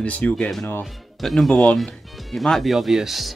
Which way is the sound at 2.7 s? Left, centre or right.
Centre.